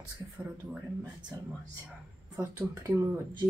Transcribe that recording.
Penso che farò 2 ore e mezza al massimo. Ho fatto un primo giro.